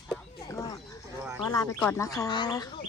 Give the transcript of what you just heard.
ก็ขอลาไปก่อนนะคะ